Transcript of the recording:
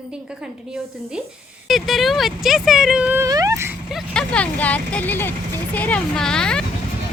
ఇంకా కంటిన్యూ అవుతుంది. ఇద్దరు వచ్చేసారు, బంగారు తల్లులు వచ్చేసారమ్మా.